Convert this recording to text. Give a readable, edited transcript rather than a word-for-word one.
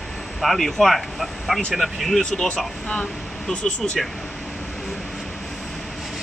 哪里坏，当前的频率是多少？都是速显的。